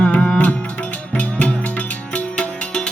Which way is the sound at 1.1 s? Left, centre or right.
Left.